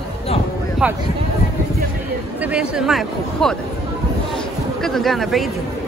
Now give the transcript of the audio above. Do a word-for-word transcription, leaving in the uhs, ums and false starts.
这边是卖琥珀的，各种各样的杯子。